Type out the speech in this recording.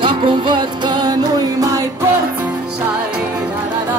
Acum văd că nu-i mai porți.